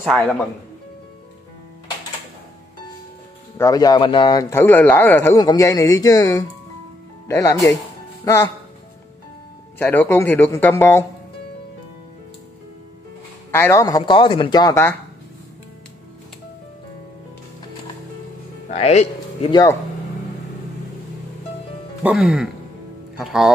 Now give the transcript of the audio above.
Xài là mừng. Rồi bây giờ mình thử lỡ lỡ là thử con cọng dây này đi chứ để làm gì, đúng không? Xài được luôn thì được combo. Ai đó mà không có thì mình cho người ta. Đấy, ghim vô. Bùm.